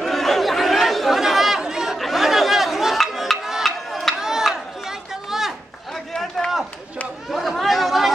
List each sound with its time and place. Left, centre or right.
0.0 s chatter: centre
4.2 s chop: centre
7.2 s chatter: centre